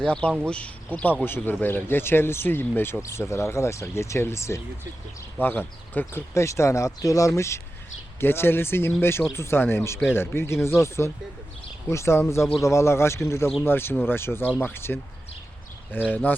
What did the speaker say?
Yapan kuş kupa kuşudur beyler. Geçerlisi 25-30 sefer arkadaşlar. Geçerlisi. Bakın 40-45 tane atlıyorlarmış. Geçerlisi 25-30 taneymiş beyler. Bilginiz olsun. Kuşlarımız da burada. Vallahi kaç gündür de bunlar için uğraşıyoruz almak için. Nasıl